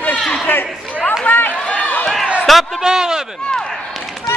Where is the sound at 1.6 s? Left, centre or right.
Left.